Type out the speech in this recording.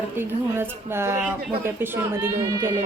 ती घेऊनच मोठ्या पिशवीमध्ये घेऊन गेले.